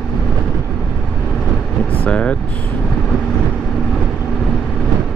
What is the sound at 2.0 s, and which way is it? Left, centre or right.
Speech, centre.